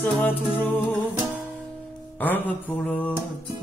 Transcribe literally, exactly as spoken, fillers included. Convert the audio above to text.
Sera toujours un pas pour l'autre.